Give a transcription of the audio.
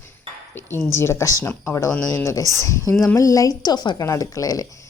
ഇഞ്ചിയുടെ കഷ്ണം അവിടെ വന്ന് നിന്നു ഗൈസ്. ഇനി നമ്മൾ ലൈറ്റ് ഓഫ് ആക്കണം അടുക്കളയിൽ.